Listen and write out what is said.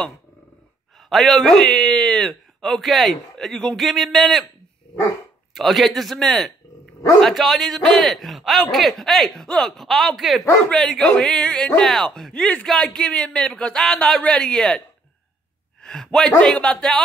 I go, yeah. Okay, you gonna give me a minute? Okay, just a minute. That's all I need is a minute. I don't care. Hey, look, I don't care if you're ready to go here and now. You just gotta give me a minute because I'm not ready yet. What do you think about that?